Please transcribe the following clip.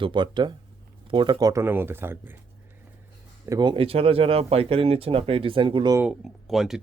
দোপাট্টা পুরোটা কটনের মধ্যে থাকবে। এবং এছাড়া যারা পাইকারি নিচ্ছেন, আপনি এই ডিজাইনগুলো কোয়ান্টিটি।